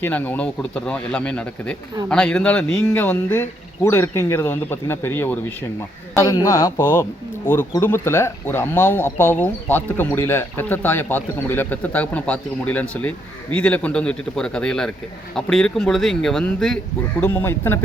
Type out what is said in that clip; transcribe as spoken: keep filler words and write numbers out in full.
நாங்கள் உணவு கொடுத்துட்றோம், எல்லாமே நடக்குது. ஆனால் இருந்தாலும் நீங்கள் வந்து கூட இருக்கீங்கிறது வந்து பார்த்தீங்கன்னா பெரிய ஒரு விஷயங்கம்மா. அதுங்கம்மா, இப்போ ஒரு குடும்பத்தில் ஒரு அம்மாவும் அப்பாவும் பார்த்துக்க முடியல, பெத்த தாயை பார்த்துக்க முடியல, பெத்த தகப்பனை பார்த்துக்க முடியலன்னு சொல்லி வீதியில் கொண்டு வந்து விட்டுட்டு போகிற கதையெல்லாம் இருக்குது. அப்படி இருக்கும் பொழுது இங்கே வந்து ஒரு குடும்பமாக இத்தனை.